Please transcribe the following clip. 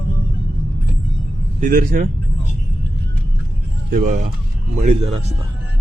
इधर से ना? हे बघा, मढीचा रस्ता.